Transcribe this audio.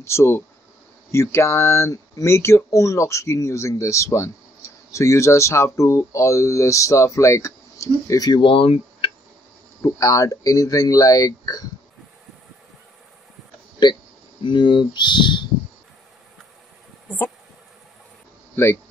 So you can make your own lock screen using this one. So you just have to all this stuff, like if you want to add anything like Technoobs, like